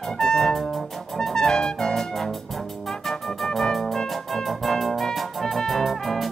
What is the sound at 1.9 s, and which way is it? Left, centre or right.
Music, centre.